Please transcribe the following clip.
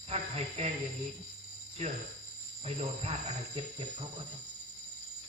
ถ้าใครแกล้งอย่างนี้ เชื่อไปโดนพลาดอะไรเจ็บๆเขาก็ต้อง